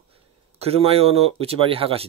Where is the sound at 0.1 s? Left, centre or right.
Centre.